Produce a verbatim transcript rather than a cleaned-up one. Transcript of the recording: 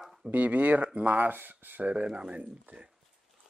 Vivir más serenamente.